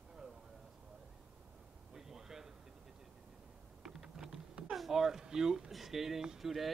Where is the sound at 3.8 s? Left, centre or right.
Centre.